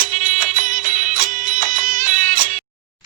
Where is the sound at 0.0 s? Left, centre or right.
Right.